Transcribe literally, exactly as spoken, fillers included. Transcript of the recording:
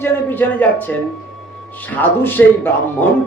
পিছনে পিছনে যাচ্ছেন। সাধু সেই ব্রাহ্মণ।